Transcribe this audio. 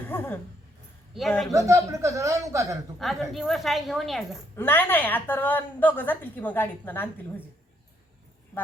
या जा घेऊन. आपलं कसं आणून काय करायचं? अजून दिवस आहे, घेऊन या जा. नाही नाही, अथर्व दोघं जातील की मग गाडीत आणतील भजी.